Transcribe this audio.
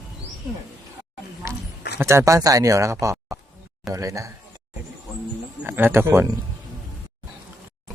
อาจารย์ปั้นสายเหนียวนะครับพ่อ เหนียวเลยนะ แล้วแต่คน